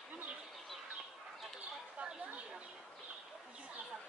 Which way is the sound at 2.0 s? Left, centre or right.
Centre.